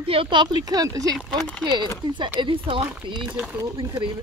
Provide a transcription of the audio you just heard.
Eu tô aplicando, gente, porque edição artística, tudo incrível.